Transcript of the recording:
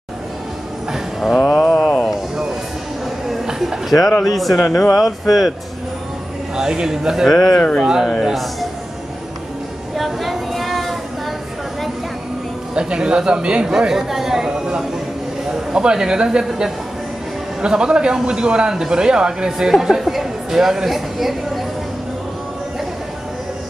Oh. Kiara in a new outfit. Ay, qué linda se ve. Very nice. Yo quería con la chancleta. Las chancletas también, coge. Oh, pero las chancletas ya, los zapatos le quedan un poquitico grandes, pero ella va a crecer, no sé. Ella va a crecer.